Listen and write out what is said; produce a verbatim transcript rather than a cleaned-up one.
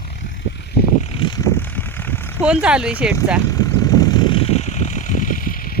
Phone चालू आहे शेटचा.